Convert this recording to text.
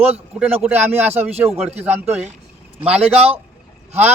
रोज कुठे ना कुठे आम्ही असा विषय उघडकीस आणतोय. मालेगाव हा.